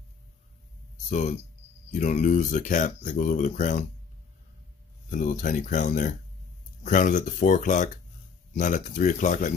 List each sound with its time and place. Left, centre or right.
1.0 s speech: left
5.1 s speech: left